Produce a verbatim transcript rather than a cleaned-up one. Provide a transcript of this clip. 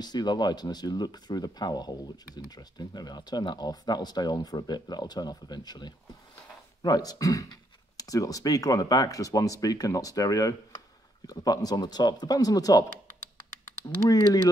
See the light unless you look through the power hole, which is interesting. There we are. Turn that off. That'll stay on for a bit, but that'll turn off eventually. Right. So you've got the speaker on the back, just one speaker, not stereo. You've got the buttons on the top. The buttons on the top, really